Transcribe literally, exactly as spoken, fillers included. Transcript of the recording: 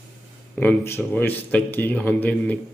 Отже, ось такий годинник.